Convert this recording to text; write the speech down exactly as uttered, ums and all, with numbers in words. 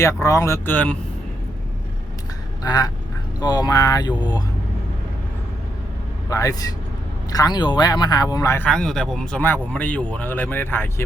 รียกร้องเหลือเกิน นะฮะก็มาอยู่ หลาย ครั้งอยู่แวะมาหาผมหลายครั้งอยู่แต่ผมส่วนมากผมไม่ได้อยู่นะก็เลยไม่ได้ถ่ายคลิป